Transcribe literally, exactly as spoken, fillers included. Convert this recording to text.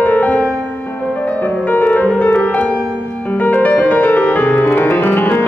(no speech)